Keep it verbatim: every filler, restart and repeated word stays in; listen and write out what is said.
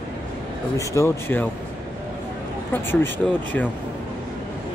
A restored shell. Perhaps a restored shell.